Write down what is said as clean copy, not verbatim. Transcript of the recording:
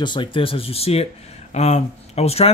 Just like this, as you see it. I was trying